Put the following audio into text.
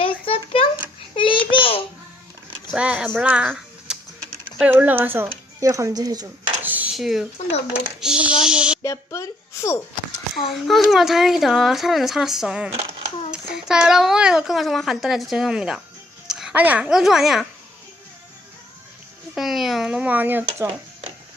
일사병 리비. 왜? 몰라. 빨리 올라가서 이거 감지해줘. 슈. 근데 뭐 이거 몇 분 후. 아, 정말 다행이다. 살았네, 살았어. 자, 여러분, 오늘 월크가 정말 간단해서 죄송합니다. 아니야, 이건 좀 아니야. 죄송해요. 너무 아니었죠.